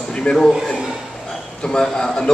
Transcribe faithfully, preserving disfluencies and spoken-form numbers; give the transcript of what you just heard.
Primero, el, toma, a, a.